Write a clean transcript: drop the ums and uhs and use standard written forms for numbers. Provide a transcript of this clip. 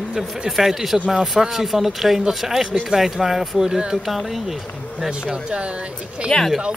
In feite is dat maar een fractie van hetgeen wat ze eigenlijk kwijt waren voor de totale inrichting, neem ik aan. Ja.